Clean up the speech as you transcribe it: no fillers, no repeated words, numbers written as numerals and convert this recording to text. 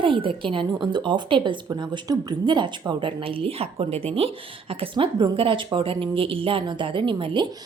ಇದಕ್ಕೆ ನಾನು ಒಂದು half table spoon ಆಗೋಷ್ಟು ಭೃಂಗರಾಜ್ ಪೌಡರ್ನ ಇಲ್ಲಿ ಹಾಕ್ಕೊಂಡಿದ್ದೀನಿ. ಅಕಸ್ಮಾತ್ ಭೃಂಗರಾಜ್ ಪೌಡರ್ ನಿಮಗೆ ಇಲ್ಲ ಅನ್ನೋದಾದರೆ ನಿಮ್ಮಲ್ಲಿ